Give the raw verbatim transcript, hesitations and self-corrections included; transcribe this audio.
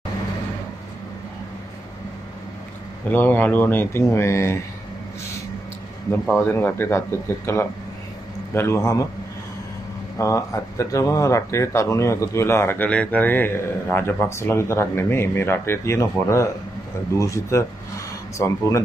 Hello යාළුවනේ, ඉතින් මේ දැන් පවතින රටේ තත්ත්වෙත් එක්කලා බැලුවහම ඇත්තටම රටේ තරුණයෝ එකතු වෙලා අරගලය කරේ රාජපක්ෂලා විතරක් නෙමෙයි, මේ රටේ තියෙන හොර දූෂිත සම්පූර්ණ.